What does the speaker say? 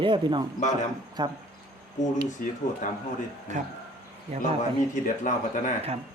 เด้อพี่น้อง บ้าวแหลม ครับ ปู่ฤาษีโทรตามเฮาเด้ ครับเดี๋ยว เราว่า พาไป มีที่เด็ดลาวพัฒนา ครับ